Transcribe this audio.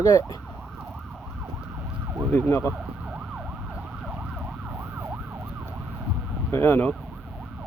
Okay. Ay, nako. Ayan, oh.